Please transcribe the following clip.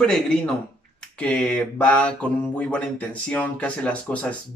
Peregrino que va con muy buena intención, que hace las cosas